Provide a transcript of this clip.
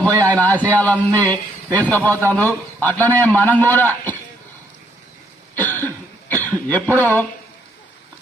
పోయి ఆయన ఆశయాలన్నీ తీసుకుపోతారు. అట్లనే మనం కూడా ఎప్పుడు.